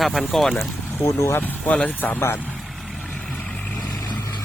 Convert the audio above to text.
5,000 ก้อนนะคูณดูครับก้อนละ13 บาท